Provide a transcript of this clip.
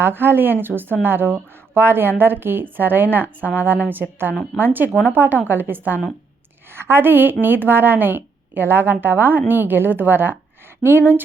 లాగాలి అని చూస్తున్నారో వారి అందరికీ సరైన సమాధానం చెప్తాను. మంచి గుణపాఠం కల్పిస్తాను. అది నీ ద్వారానే. ఎలాగంటావా? నీ గెలువు ద్వారా. నీ నుంచి.